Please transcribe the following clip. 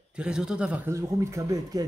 תראה, זה אותו דבר, הקדוש ברוך הוא מתכבד, כן.